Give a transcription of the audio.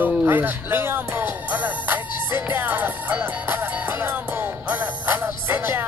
Be humble. Sit down. Be humble. Sit down.